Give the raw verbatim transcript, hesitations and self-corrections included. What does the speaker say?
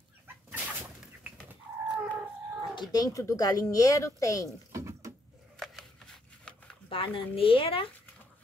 Aqui dentro do galinheiro tem bananeira.